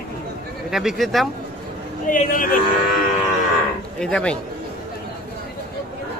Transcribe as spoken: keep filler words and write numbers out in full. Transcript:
এটা বিক্রির দাম এই দামে।